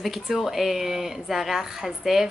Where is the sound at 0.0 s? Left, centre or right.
Centre.